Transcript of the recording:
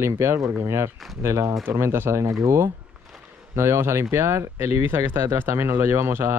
Limpiar, porque mirad, de la tormenta esa arena que hubo, nos lo llevamos a limpiar. El Ibiza que está detrás también nos lo llevamos a